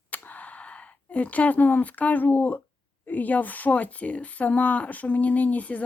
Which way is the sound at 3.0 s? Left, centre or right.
Left.